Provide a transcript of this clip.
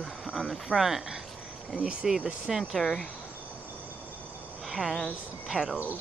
On the front, and you see the center has petals.